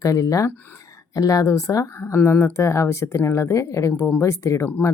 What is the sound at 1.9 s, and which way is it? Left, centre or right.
Speech, left.